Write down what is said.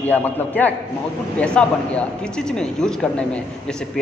गया, मतलब क्या महत्वपूर्ण पैसा बन गया किस चीज़ में यूज करने में, जैसे।